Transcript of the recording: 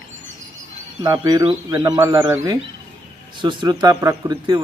నా పేరు వెన్నమల్ల రవి, సుశ్రుత ప్రకృతి.